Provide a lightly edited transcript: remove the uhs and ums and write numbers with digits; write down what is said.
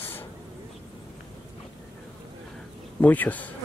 Muchos.